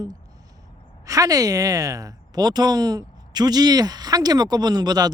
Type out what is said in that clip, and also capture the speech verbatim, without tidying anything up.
한 해에 보통 주지 한 개만 꼽는 것보다.